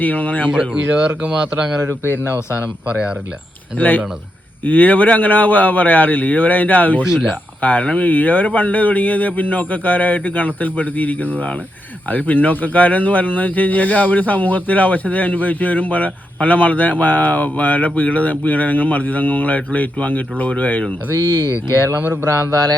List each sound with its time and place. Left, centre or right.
0.0 s speech: left
0.4 s speech: centre
2.0 s speech: left
2.8 s speech: right
3.8 s speech: left
7.0 s speech: centre
7.6 s speech: left